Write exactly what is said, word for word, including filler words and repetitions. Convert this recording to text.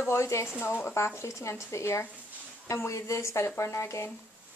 Avoid ethanol evaporating into the air and weigh the spirit burner again.